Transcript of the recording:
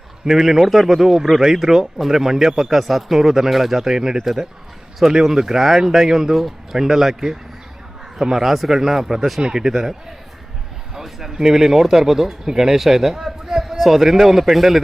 ನೀವು ಇಲ್ಲಿ ನೋಡ್ತಾ ಇರ್ಬೋದು, ಒಬ್ಬರು ರೈತರು, ಅಂದರೆ ಮಂಡ್ಯ ಪಕ್ಕ ಸಾತ್ನೂರು ದನಗಳ ಜಾತ್ರೆ ಏನು ನಡೀತದೆ. ಸೊ ಅಲ್ಲಿ ಒಂದು ಗ್ರ್ಯಾಂಡಾಗಿ ಒಂದು ಪೆಂಡಲ್ ಹಾಕಿ ತಮ್ಮ ರಾಸುಗಳನ್ನ ಪ್ರದರ್ಶನಕ್ಕೆ ಇಟ್ಟಿದ್ದಾರೆ. ನೀವು ಇಲ್ಲಿ ನೋಡ್ತಾ ಇರ್ಬೋದು, ಗಣೇಶ ಇದೆ. ಸೊ ಅದರಿಂದ ಒಂದು ಪೆಂಡಲ್ ಇದೆ.